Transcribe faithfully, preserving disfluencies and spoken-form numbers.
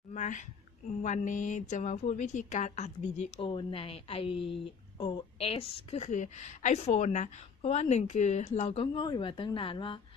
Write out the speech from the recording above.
มา วันนี้จะมาพูดวิธีการอัดวิดีโอใน iOS ก็คือ iPhone นะ เพราะว่าหนึ่งคือเราก็โง่อยู่มาตั้งนานว่า